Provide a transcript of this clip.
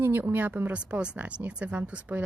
Nie umiałabym rozpoznać. Nie chcę Wam tu spoilerować.